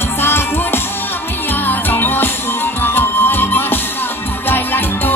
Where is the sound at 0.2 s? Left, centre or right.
Left.